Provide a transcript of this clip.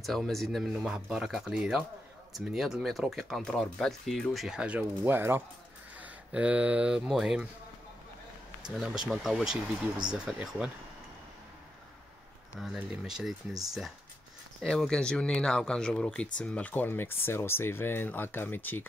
حتى هما زدنا منه ما بركة قليله، 8 د المترو كيقنطروا 4 الكيلو، شي حاجة واعرة. مهم أنا باش ما نطولش الفيديو بزاف الاخوان، أنا اللي ما شريت نزه. ايوا كنجيو نينا وكنجبرو كيتسمى الكولميكس 07 اكاميتشيكا.